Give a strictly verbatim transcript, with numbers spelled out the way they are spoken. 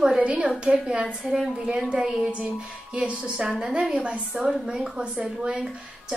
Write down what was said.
Բոլորին, ովքեր միացել են Վիլենդայի էջին։ Ես Շուշաննան եմ և այսօր մենք խոսելու ենք։